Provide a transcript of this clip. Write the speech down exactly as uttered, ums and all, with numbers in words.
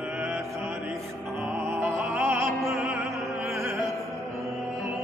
Lecharich.